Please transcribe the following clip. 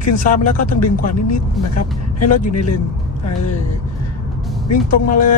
ขึ้นซ้ายมาแล้วก็ต้องดึงขวานิดๆนะครับ ให้รถอยู่ในเลน วิ่งตรงมาเลย